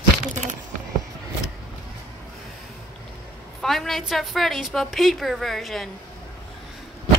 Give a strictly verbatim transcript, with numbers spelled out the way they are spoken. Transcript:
Five Nights at Freddy's, but paper version.